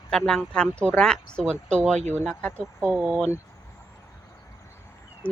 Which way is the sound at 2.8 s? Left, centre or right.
Right.